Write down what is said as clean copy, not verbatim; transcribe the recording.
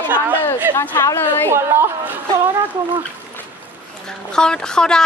นอนดึกนอนเช้าเลย หัวเราะหัวเราะน่ากลัวมาก เข้าได้